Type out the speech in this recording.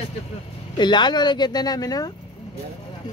ये लाल वाला कितने ना मीना?